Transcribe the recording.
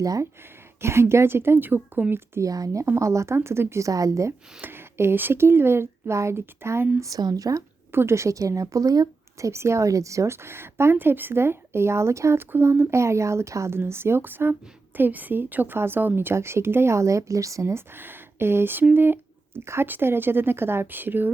Gerçekten çok komikti yani. Ama Allah'tan tadı güzeldi. Şekil verdikten sonra pudra şekerine bulayıp tepsiye öyle diziyoruz. Ben tepside yağlı kağıt kullandım. Eğer yağlı kağıdınız yoksa tepsiyi çok fazla olmayacak şekilde yağlayabilirsiniz. Şimdi kaç derecede ne kadar pişiriyoruz?